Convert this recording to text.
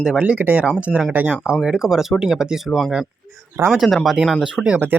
வந்து வள்ளிக்கிட்டையும் ராமச்சந்திரன் கிட்டையும் அவங்க எடுக்க போகிற ஷூட்டிங்கை பற்றி சொல்லுவாங்க. ராமச்சந்திரன் பார்த்தீங்கன்னா அந்த ஷூட்டிங்கை பற்றி.